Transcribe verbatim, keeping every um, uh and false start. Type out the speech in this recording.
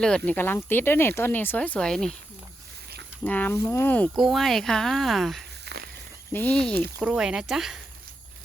เลิศนี่กำลังติดด้วยนี่ต้นนี้สวยๆนี่ งามหูกล้วยค่ะ นี่กล้วยนะจ๊ะ